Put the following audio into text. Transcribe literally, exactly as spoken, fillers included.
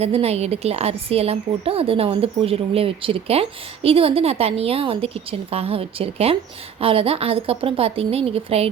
வந்து நான் எடுக்கல. அரிசியெல்லாம் போட்டு அது நான் வந்து பூஜை ரூம்லேயே வச்சுருக்கேன். இது வந்து நான் தனியாக வந்து கிச்சனுக்காக வச்சுருக்கேன். அவ்வளோதான். அதுக்கப்புறம் பார்த்திங்கன்னா இன்றைக்கி ஃப்ரைடே.